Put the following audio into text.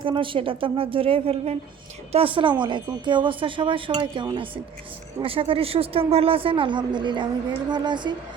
কেন সেটা তো আপনার ধরে ফেলবেন। তো আসসালামু আলাইকুম, কী অবস্থা সবাই? সবাই কেমন আছেন? আশা করি সুস্থ ভালো আছেন। আলহামদুলিল্লাহ আমি বেশ ভালো আছি।